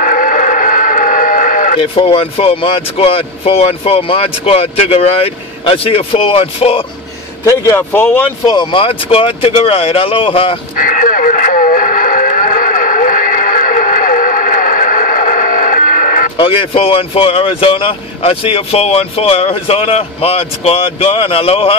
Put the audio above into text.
Okay, 414 Mod Squad, 414 Mod Squad, took a ride. I see a 414. Take your 414 Mod Squad, took a ride. Aloha. Okay, 414 Arizona. I see a 414 Arizona. Mod Squad gone. Aloha.